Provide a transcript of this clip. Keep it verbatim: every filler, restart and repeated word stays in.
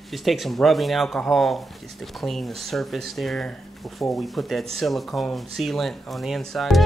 Just take some rubbing alcohol just to clean the surface there before we put that silicone sealant on the inside.